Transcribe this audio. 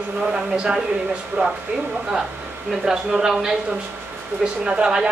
Un òrgan més àgil i més proactiu, no? Que mentre no es reuneix, doncs, poguéssim anar treballant.